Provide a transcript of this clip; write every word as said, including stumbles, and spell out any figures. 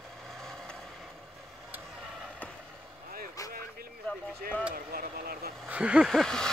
Hayır, bu benim bilmediğim bir şey mi var bu arabalarda?